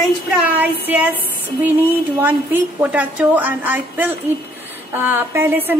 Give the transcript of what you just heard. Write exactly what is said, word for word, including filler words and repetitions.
French fries, yes, we need one big potato and I peel it. Uh, पहले से।